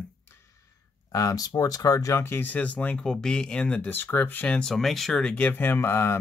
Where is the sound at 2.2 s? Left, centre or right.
Left.